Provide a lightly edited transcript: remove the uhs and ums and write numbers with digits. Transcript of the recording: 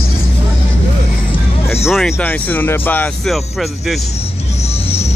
That green thing sitting there by itself, presidential.